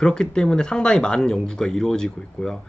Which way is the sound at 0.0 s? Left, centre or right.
Centre.